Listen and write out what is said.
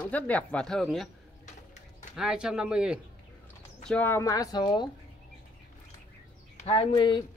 Rất đẹp và thơm nhé. 250.000. Cho mã số 20.